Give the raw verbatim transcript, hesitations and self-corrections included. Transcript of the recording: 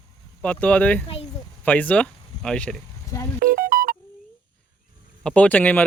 പത്തോ അത് ഫൈസു. അത് ശരി. അപ്പോൾ ചങ്ങൈമാരെ.